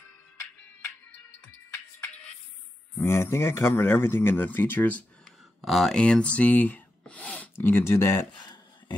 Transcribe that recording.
I mean, I think I covered everything in the features. ANC, you can do that.